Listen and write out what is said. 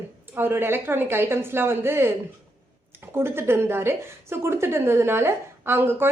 அவரோட எலக்ட்ரானிக் ஐட்டம்ஸ்லாம் வந்து கொடுத்துட்டு இருந்தார். ஸோ கொடுத்துட்டு இருந்ததுனால அங்கே.